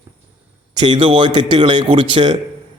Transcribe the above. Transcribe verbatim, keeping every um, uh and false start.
ചെയ്തു പോയ തെറ്റുകളെക്കുറിച്ച്.